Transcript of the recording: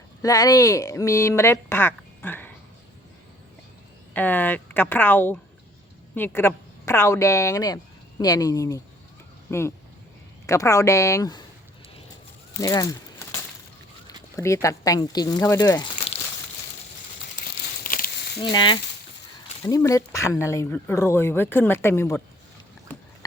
และนี่มีเมล็ดผัก กะเพรา นี่กะเพราแดงเนี่ย เนี่ยนี่นี่นี่ นี่ กะเพราแดง นี่กัน พอดีตัดแต่งกิ่งเข้าไปด้วย นี่นะ อันนี้เมล็ดพันธุ์อะไรโรยไว้ขึ้นมาเต็มไปหมด